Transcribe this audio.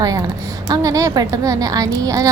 പറയാണ്. അങ്ങനെ പെട്ടെന്ന് തന്നെ അനി.